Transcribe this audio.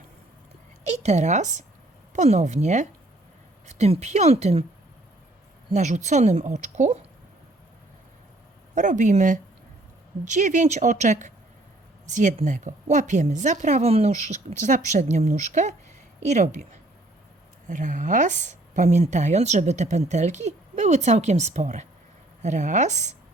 I teraz ponownie w tym piątym narzuconym oczku robimy 9 oczek z jednego. Łapiemy za prawą nóżkę, za przednią nóżkę i robimy raz, pamiętając, żeby te pętelki były całkiem spore. Raz.